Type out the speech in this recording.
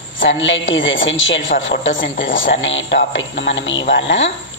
Sunlight is essential for photosynthesis అనే టాపిక్ను మనం ఇవాళ.